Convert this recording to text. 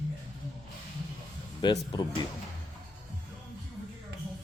Без пробігу.